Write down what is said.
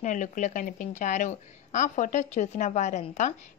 లుక్లో కనిపించారు. ఆ ఫొటోస్ చూసిన వారంతా.